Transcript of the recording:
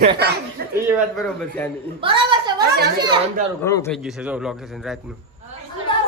એ વાત બરોબર છે આની. બરોબર છે, બરોબર છે. મિત્રો, અંધારું ઘણું થઈ ગયું છે જો લોકેશન રાતનું.